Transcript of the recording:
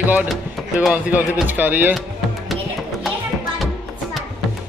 God, ये कौन सी पिचकारी है? ये देखो, ये है।